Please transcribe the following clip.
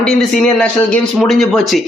17th senior national games முடிஞ்சு போச்சு.